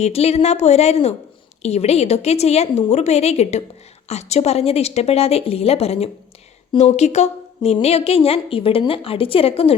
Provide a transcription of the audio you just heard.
വീട്ടിലിരുന്നാ പോരായിരുന്നു. ഇവിടെ ഇതൊക്കെ ചെയ്യാൻ 100 പേരെ കിട്ടും. അച്ചു പറഞ്ഞത് ഇഷ്ടപ്പെടാതെ ലീല പറഞ്ഞു. നോക്കിക്കോ, നിന്നെയൊക്കെ ഞാൻ ഇവിടുന്ന് അടിച്ചിറക്കുന്നുണ്ട്.